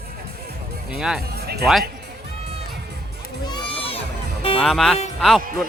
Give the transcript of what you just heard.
ง่ายๆสวย มามาเอาหลุด